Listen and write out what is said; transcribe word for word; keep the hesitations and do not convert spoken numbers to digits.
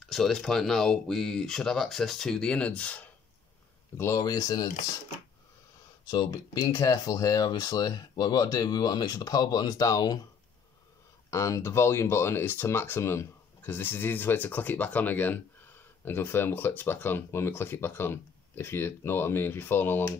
So at this point now, we should have access to the innards, the glorious innards. So being careful here, obviously. What we want to do, we want to make sure the power button's down and the volume button is to maximum, because this is the easiest way to click it back on again and confirm we clicked back on when we click it back on, if you know what I mean, if you're following along.